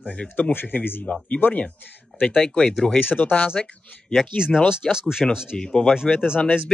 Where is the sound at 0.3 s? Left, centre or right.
Left.